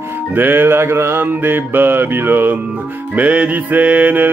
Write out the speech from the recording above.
De la grande Babylone, me dice.